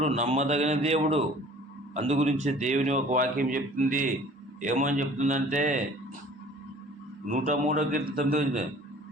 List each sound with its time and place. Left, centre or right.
0.0 s speech: right
7.3 s speech: right